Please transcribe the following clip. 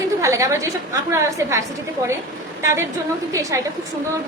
কিন্তু ভালো লাগে। আবার যেসব আপুরা আছে ভার্সিটিতে পড়ে, তাদের জন্য কিন্তু এই শাড়িটা খুব সুন্দর।